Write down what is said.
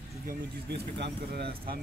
क्योंकि हम लोग जिस बेस पे काम कर रहे हैं राजस्थान।